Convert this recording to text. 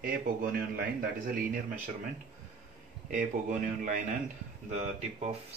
A pogonion line, that is a linear measurement. A pogonion line and the tip of